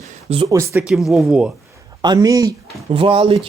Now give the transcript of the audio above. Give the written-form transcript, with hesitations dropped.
З ось таким вово. А мій валить.